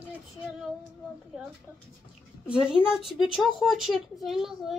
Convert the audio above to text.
Зарина тебе что хочет?